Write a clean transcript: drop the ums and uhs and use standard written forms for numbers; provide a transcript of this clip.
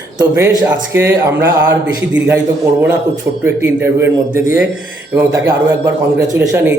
তো বেশ, আজকে আমরা আর বেশি দীর্ঘায়িত করব না, খুব ছোট্ট একটি ইন্টারভিউয়ের মধ্যে দিয়ে, এবং তাকে আরও একবার কংগ্রাচুলেশন এই।